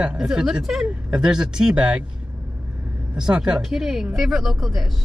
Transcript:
Is it Lipton? If there's a tea bag, it's not karak. You're kidding. Favorite local dish?